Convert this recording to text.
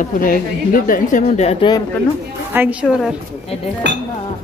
Hindi da insa mo da adem kano. Ay, sure.